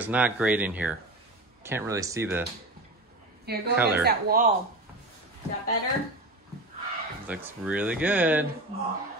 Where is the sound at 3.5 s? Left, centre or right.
Right.